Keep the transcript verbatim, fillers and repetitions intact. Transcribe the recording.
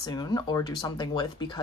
Soon or do something with, because